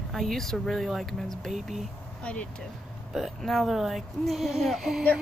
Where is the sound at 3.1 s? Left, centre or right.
Centre.